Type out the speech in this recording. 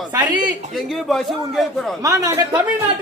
சரி. எங்கே பாஷை உங்கே குரல்? அம்மா, நாங்க தமிழ்நாட்டு.